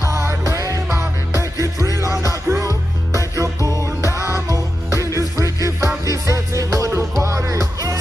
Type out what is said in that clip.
Hard way, mommy, make it real on a groove. Make your bunda move in this freaky, funky, sexy voodoo party.